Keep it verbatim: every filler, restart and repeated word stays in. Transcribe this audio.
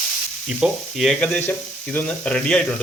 ഇപ്പോൾ ഏകദേശം ഇതൊന്ന് റെഡി ആയിട്ടുണ്ട്.